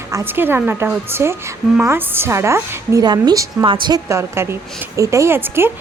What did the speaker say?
আজকের রান্নাটা হচ্ছে মাছ ছাড়া নিরামিষ মাছের তরকারি। এটাই আজকের।